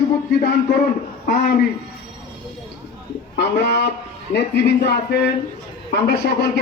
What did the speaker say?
বুদ্ধি দান করুন, আমিন। আমরা নেতৃবৃন্দ আছেন, আমরা সকলকে।